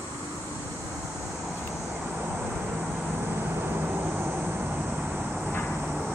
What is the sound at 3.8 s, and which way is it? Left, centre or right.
Vehicle, right.